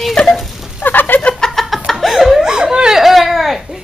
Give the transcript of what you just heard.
Alright.